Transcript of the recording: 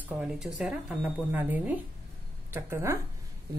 చూసారా, అన్నపూర్ణాదేవి చక్కగా.